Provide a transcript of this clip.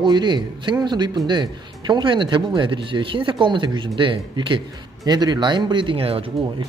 가고일이 생김새도 이쁜데 평소에는 대부분 애들이 이제 흰색 검은색 위주인데 이렇게 얘네들이 라인 브리딩 해가지고.